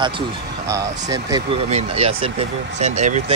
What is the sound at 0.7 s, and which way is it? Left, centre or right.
Speech, centre.